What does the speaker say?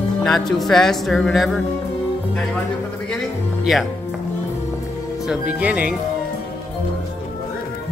Not too fast or whatever. Now you want to do it from the beginning? Yeah. So beginning.